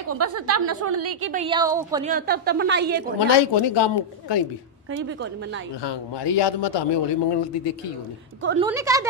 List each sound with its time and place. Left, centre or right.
0.1 s a woman's voice: right
1.3 s a woman's voice: centre
3.2 s a man's voice: left
5.9 s a man's voice: left
8.4 s a woman's voice: centre
8.6 s speech: centre